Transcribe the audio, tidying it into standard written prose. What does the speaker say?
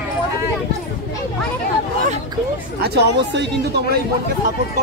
আচ্ছা, অবশ্যই কিন্তু তোমরা এই বোনকে সাপোর্ট করো।